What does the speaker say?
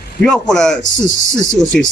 不要过来试试这个水。